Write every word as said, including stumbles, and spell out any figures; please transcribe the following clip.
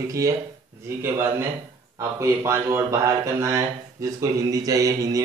लिखी है। जी के बाद में आपको ये पांच वर्ड बाहर करना है। जिसको हिंदी चाहिए हिंदी।